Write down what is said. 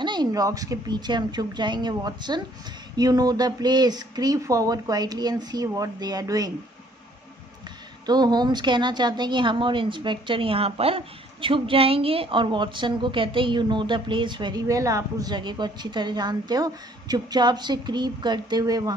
है ना, in rocks के पीछे हम छुप जाएंगे। Watson, you know the place, creep forward quietly and see what they are doing. तो होम्स कहना चाहते हैं कि हम और इंस्पेक्टर यहाँ पर छुप जाएंगे और वॉटसन को कहते हैं you know the place very well, आप उस जगह को अच्छी तरह जानते हो, चुपचाप से क्रीप करते हुए वहाँ।